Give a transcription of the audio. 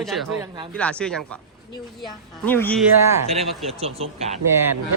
ชื่อเขาพี่หลาชื่อหยังก่อน นิวเยียค่ะ นิวเยีย แสดงว่าเกิดช่วงสงกรานต์ แมน.